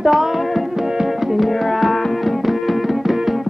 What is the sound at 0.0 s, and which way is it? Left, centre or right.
Music, centre.